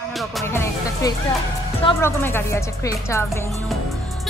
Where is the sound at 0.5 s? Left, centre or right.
Centre.